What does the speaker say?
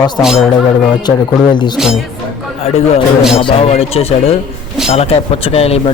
వస్తా ఉన్నాడు. అడుగు వచ్చాడు కుడివేలు తీసుకొని. అడుగు అడుగు మా బావగాడు వచ్చేసాడు. తలకాయ పుచ్చకాయలు.